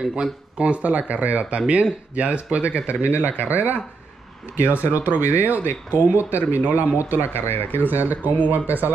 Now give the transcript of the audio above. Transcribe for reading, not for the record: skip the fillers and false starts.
Consta la carrera. También, ya después de que termine la carrera, quiero hacer otro video de cómo terminó la moto la carrera. Quiero enseñarles cómo va a empezar.